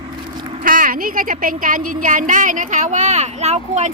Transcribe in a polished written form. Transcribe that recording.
ค่ะ นี่ก็จะเป็นการยืนยันได้นะคะว่าเราควร